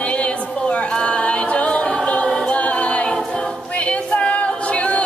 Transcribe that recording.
For I don't know why. Without you.